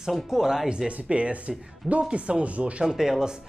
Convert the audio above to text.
São corais SPS, do que são zooxantelas,